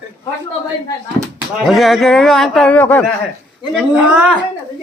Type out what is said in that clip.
હજી હજી રહ્યો, આંતર રહ્યો કઈ.